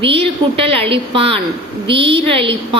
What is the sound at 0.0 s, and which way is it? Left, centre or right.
A woman's voice, centre.